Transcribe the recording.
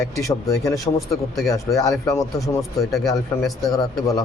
একটি শব্দ, এখানে সমস্ত করতে গিয়ে আসলো। এই আলিফ লাম অর্থ সমস্ত, এটাকে আলিফ লাম ইস্তেগরাকি বলা।